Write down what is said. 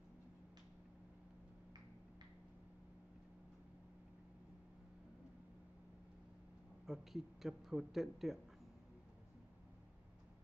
Og kigger på den der.